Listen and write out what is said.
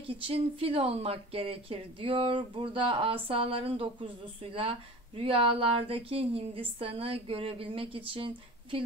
İçin fil olmak gerekir diyor. Burada asaların dokuzlusuyla rüyalardaki Hindistan'ı görebilmek için fil.